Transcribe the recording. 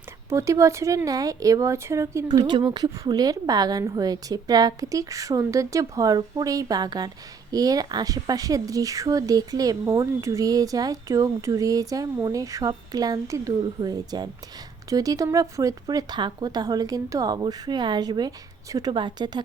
প্রতি বছরের ন্যায় এবছরও কিন্তু সূর্যমুখী ফুলের বাগান হয়েছে। প্রাকৃতিক সৌন্দর্যে ভরপুর এই বাগান। এর আশেপাশের দৃশ্য দেখলে মন জুড়িয়ে যায়, চোখ জুড়িয়ে যায়, মনের সব ক্লান্তি দূর হয়ে যায়। যদি তোমরা ফরিদপুরে থাকো তাহলে কিন্তু অবশ্যই আসবে। ছোট বাচ্চা।